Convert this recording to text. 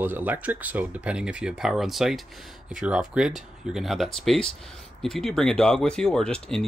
As electric, so depending if you have power on site, if you're off grid, you're going to have that space. If you do bring a dog with you or just in